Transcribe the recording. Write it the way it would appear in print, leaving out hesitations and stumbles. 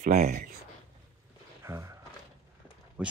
Flags. Huh? Which